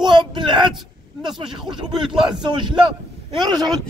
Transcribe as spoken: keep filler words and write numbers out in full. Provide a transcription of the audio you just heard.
بالعت الناس باش يخرجوا بيوت الله عز وجل يرجعوا.